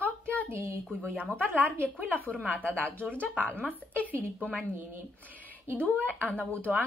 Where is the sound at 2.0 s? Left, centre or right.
Left.